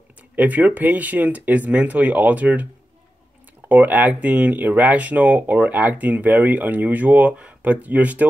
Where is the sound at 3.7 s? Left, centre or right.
Right.